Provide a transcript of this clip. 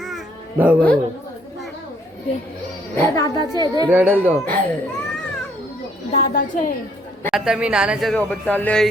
भाऊ भाऊ. दादाचे आहे ते. रडल तो. दादाचे आहे. आता मी नानाच्या सोबत चाललोय.